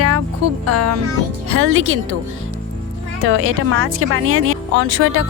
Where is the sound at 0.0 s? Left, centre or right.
Right.